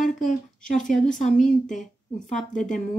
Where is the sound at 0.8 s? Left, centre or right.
Centre.